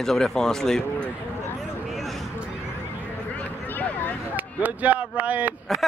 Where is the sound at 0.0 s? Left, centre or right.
Centre.